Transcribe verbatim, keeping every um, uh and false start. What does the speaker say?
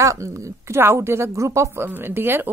Crowd, there is a group of um, deer.